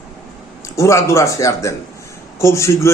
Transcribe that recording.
উড়াদুরা share দেন। খুব শীঘ্রই।